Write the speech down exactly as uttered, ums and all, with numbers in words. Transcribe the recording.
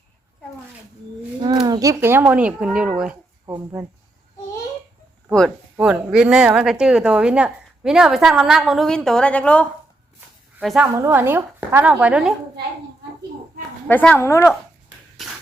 สวัสดี อืมกิบก็ยังบ่หนีบขึ้นอยู่ลูกเอ้ยผมเพิ่น พูดพูดวินเนอร์มันก็จื้อโตวินเนอร์วินเนอร์ไปชั่งน้ำหนักมึงดูวินโตได้จักโล ไปชั่งมึงดูอ่ะนิ้วพาน้องไปดูนิ้ว ไปชั่งมึงดูลูก